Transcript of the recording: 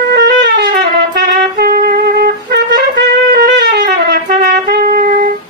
(no speech)